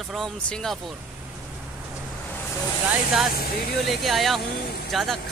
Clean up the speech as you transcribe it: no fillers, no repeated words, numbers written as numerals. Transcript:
From Singapore. तो guys आज video लेके आया हूँ, ज़्यादा।